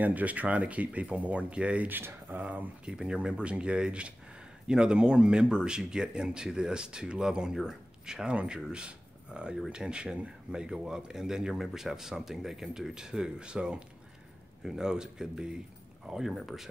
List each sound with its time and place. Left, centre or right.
0.0 s speech: right
1.9 s speech: right
2.8 s speech: centre